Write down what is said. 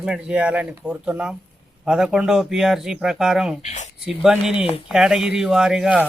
చేయాలని కోరుతున్నాం. 11వ పిఆర్సీ ప్రకారం సిబ్బందిని కేటగిరీ వారీగా.